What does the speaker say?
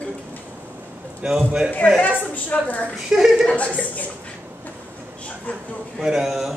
No, but Here, have some sugar. But.